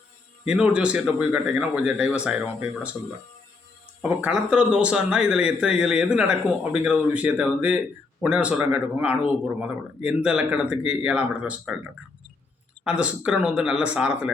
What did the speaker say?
இன்னொரு ஜோசியர்கிட்ட போய் கேட்டிங்கன்னா கொஞ்சம் டைவர்ஸ் ஆயிரும் அப்படின்னு கூட சொல்லுவார். அப்போ களத்திர தோஷம்னா இதில் எது நடக்கும் அப்படிங்கிற ஒரு விஷயத்தை வந்து ஒன்றே சொல்கிறேன் கேட்டுக்கோங்க, அனுபவபூர்வமாக தான் கூட. எந்த லக்கணத்துக்கு 7ஆம் இடத்துல சுக்கிரன் இருக்கான், அந்த சுக்கிரன் வந்து நல்ல சாரத்தில்.